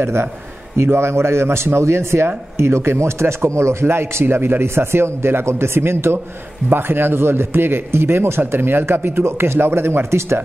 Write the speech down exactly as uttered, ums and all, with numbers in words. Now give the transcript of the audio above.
Y lo haga en horario de máxima audiencia, y lo que muestra es cómo los likes y la viralización del acontecimiento va generando todo el despliegue, y vemos al terminar el capítulo que es la obra de un artista.